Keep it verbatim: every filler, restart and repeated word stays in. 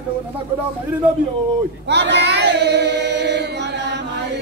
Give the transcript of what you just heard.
Nana Koda ma yiri no bi o. Kwada.